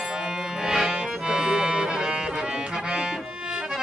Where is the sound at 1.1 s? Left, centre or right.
Centre.